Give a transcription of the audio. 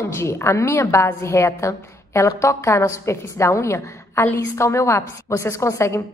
Onde a minha base reta, ela tocar na superfície da unha, ali está o meu ápice. Vocês conseguem